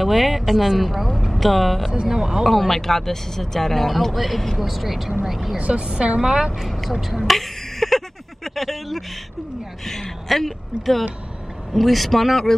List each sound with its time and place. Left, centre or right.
0.0 s speech: centre
2.1 s a woman's voice: centre
2.4 s speech: centre
5.6 s a woman's voice: right
6.6 s speech: centre
7.0 s speech: centre
7.2 s a sound: centre
8.5 s speech: centre
9.8 s speech: centre